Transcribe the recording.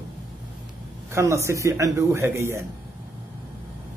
Kanna si fiican bay u hagayaan.